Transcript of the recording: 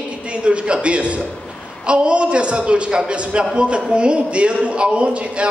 Que tem dor de cabeça? Aonde essa dor de cabeça? Me aponta com um dedo aonde ela.